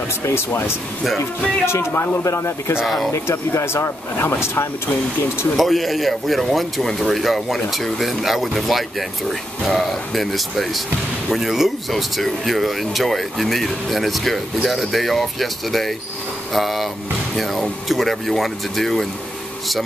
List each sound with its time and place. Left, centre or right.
0.2 s speech: left
1.0 s speech: centre
1.7 s speech: left
2.8 s speech: centre
3.1 s speech: left
4.8 s speech: left
5.6 s speech: centre
11.9 s speech: centre